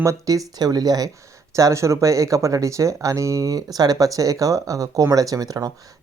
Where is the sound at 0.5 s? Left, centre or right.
Right.